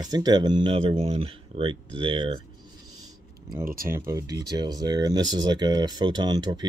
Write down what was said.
I think they have another one right there. Little Tampo details there. And this is like a photon torpedo.